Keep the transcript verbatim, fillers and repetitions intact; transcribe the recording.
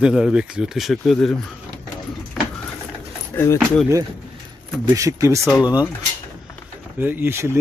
Neler bekliyor. Teşekkür ederim. Evet, böyle beşik gibi sallanan ve yeşilliğin.